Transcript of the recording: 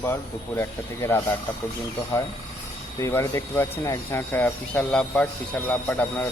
দুপুর 1টা থেকে রাত 8টা পর্যন্ত হয়। তো এবারে দেখতে পাচ্ছেন এক ঝাঁক fisher lovebird. Fisher lovebird আপনারা।